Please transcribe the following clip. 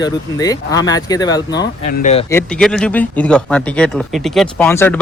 జరుగుతుంది. ఆ మ్యాచ్ కి అయితే వెళ్తున్నాం. అండ్ ఏ టికెట్లు చూపి, ఇదిగో మా టికెట్లు. ఈ టికెట్ స్పాన్సర్డ్.